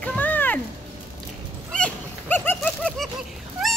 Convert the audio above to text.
Come on.